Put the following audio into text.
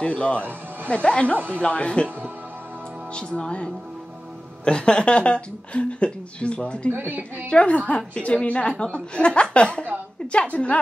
Do lie. They better not be lying. She's lying. She's lying. Good evening. Do you remember that? Jimmy Nail. Jack didn't know.